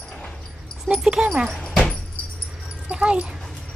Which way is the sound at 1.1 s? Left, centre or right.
Centre.